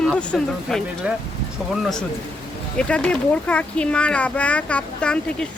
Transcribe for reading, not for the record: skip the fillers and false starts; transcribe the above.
সুন্দর সুন্দর প্রিন্ট। এগুলো সুবর্ণ সুযোগ। এটা দিয়ে বোরখা, খিমার, আবায়া, কাপ্তান থেকে।